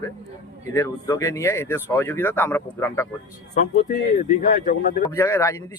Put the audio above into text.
এদের উদ্যোগে নিয়ে, এদের সহযোগিতাতে আমরা প্রোগ্রামটা করছি। সম্প্রতি দীঘায় জগন্নাথ সব জায়গায় রাজনীতি।